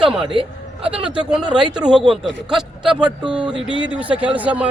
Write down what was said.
ಮಾಡಿ ಅದನ್ನು ತಗೊಂಡು ರೈತರು ಹೋಗುವಂಥದ್ದು. ಕಷ್ಟಪಟ್ಟು ಇಡೀ ದಿವಸ ಕೆಲಸ ಮಾಡಿ.